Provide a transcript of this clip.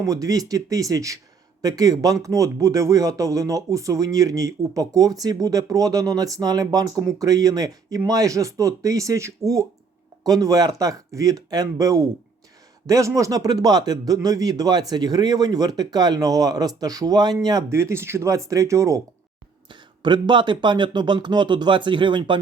200 тисяч таких банкнот буде виготовлено у сувенірній упаковці, буде продано Національним банком України, і майже 100 тисяч у конвертах від НБУ. Де ж можна придбати нові 20 гривень вертикального розташування 2023 року? Придбати пам'ятну банкноту 20 гривень.